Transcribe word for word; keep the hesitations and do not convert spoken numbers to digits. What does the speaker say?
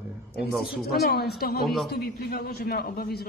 On dal súhlas. Áno, len z toho listu vyplývalo, že má obavy z